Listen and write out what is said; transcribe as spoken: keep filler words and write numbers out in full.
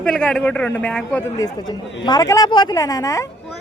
పిల్లగాడు కూడా రెండు మేకపోతులు తీసుకొచ్చింది. మరకలా పోతులా నానా?